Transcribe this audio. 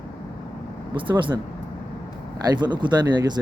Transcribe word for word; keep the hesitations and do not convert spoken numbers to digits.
বুঝতে পারছেন? আইফোন কোথায় নিয়ে গেছে।